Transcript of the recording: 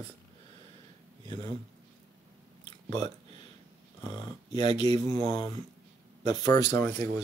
You know? But, yeah, I gave him, the first time I think it was.